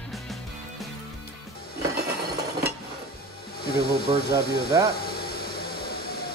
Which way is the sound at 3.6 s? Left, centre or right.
Left.